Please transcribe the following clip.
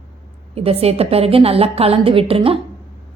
இதை சேர்த்த பிறகு நல்லா கலந்து விட்டுருங்க.